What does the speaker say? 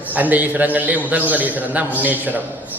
அந்த ஈஸ்வரங்கள்லேயே முதல் முதல் ஈஸ்வரன் தான் முன்னேஸ்வரம்.